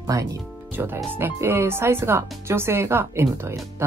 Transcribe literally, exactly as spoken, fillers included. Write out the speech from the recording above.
前にいる状態ですね。で、サイズが女性がエムとエル、